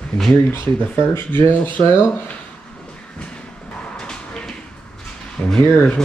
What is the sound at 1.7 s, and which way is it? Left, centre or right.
Speech, left.